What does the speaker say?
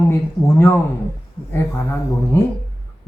및 운영에 관한 논의.